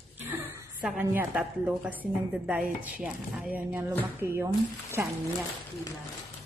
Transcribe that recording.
Sa kanya tatlo kasi nagda-diet siya. Ayaw niya lumaki yung tiyan niya.